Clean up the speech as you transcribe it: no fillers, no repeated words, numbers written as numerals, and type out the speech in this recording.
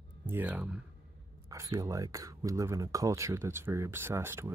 Yeah, I feel like we live in a culture that's very obsessed with.